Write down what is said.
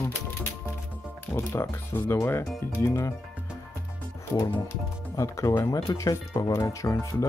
Вот так, создавая единую форму. Открываем эту часть, поворачиваем сюда.